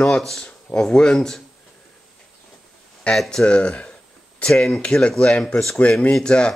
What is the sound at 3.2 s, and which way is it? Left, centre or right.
Speech, centre.